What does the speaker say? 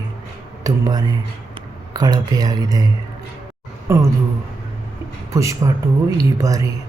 ತುಂಬಾ ಕಳಪೆಯಾಗಿದೆ. ಹೌದು, ಪುಷ್ಪ 2 ಈ ಬಾರಿ.